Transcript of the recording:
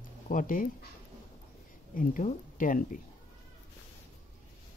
Cot A into tan B.